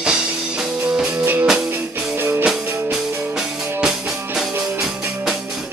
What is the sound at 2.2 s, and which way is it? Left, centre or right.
Music, right.